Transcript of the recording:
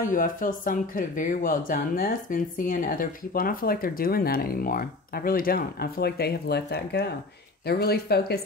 You, I feel some could have very well done this, been seeing other people, and I feel like they're doing that anymore. I really don't. I feel like they have let that go. They're really focused.